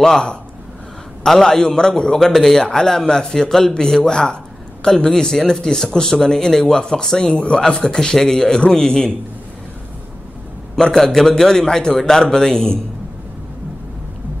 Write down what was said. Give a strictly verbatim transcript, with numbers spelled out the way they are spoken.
Allaha, alla ayuu marag wuxuu uga dhigayaa calaa maa fii qalbihi, waxa qalbigiisa iyo naftiisa ku sugan inay waafaqsan yihiin wuxuu afka ka sheegayo, ay run yihiin. Marka gabagabadii maxay tahay? Way dhaar badan yihiin.